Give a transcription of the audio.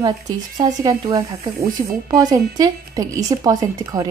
마트 24시간 동안 각각 55%, 120% 거래.